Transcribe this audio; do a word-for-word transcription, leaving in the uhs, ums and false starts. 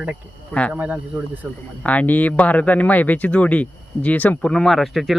टक्के पुढच्या मैदानात ही जोडी दिसेल तुम्हाला. आणि भारत आणि मायबेची जोडी जी संपूर्ण महाराष्ट्राची.